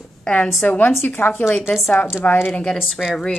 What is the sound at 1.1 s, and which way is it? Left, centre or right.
Speech, left.